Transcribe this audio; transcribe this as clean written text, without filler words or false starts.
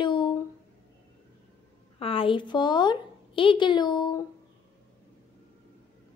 I for igloo.